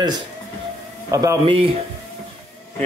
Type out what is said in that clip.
About me.